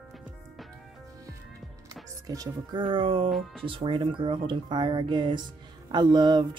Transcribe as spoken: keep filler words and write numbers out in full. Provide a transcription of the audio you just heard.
Sketch of a girl, just random girl holding fire, I guess. I love